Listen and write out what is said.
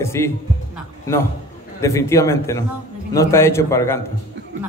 Sí. No. No, definitivamente no. No, no está hecho para el canto. No.